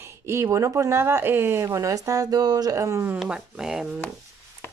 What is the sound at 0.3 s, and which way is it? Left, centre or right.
Speech, right.